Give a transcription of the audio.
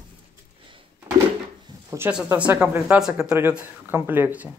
Получается, это вся комплектация, которая идет в комплекте.